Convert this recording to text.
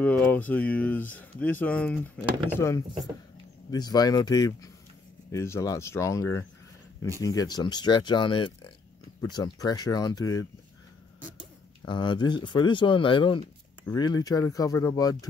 We'll also use this one and this one. This vinyl tape is a lot stronger and you can get some stretch on it, put some pressure onto it. For this one, I don't really try to cover the bud too